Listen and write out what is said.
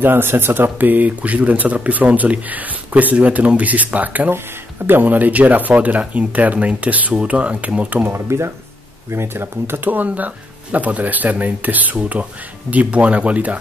Senza troppe cuciture, senza troppi fronzoli, queste sicuramente non vi si spaccano. Abbiamo una leggera fodera interna in tessuto, anche molto morbida, ovviamente la punta tonda, la fodera esterna in tessuto di buona qualità.